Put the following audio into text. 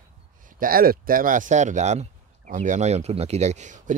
De előtte már szerdán, amivel nagyon tudnak ideg, hogy